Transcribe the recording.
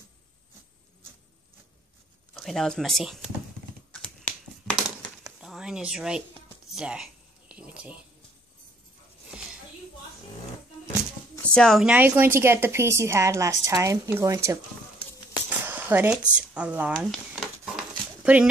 Okay, that was messy. The line is right there. You can see. So now you're going to get the piece you had last time. You're going to put it along. Put it